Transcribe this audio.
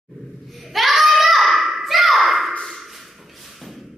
Fel I go!